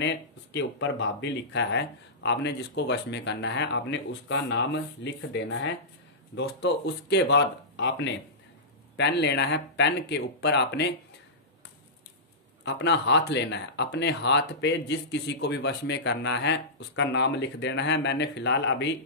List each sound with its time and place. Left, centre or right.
0.0 s speech: left
12.6 s speech: left